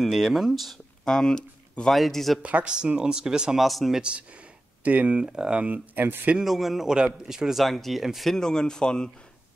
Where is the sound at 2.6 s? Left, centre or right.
Centre.